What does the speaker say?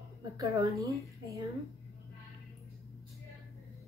Macaroni. Ayan.